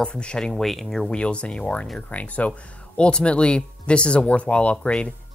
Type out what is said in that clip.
From shedding weight in your wheels than you are in your crank. So ultimately, this is a worthwhile upgrade.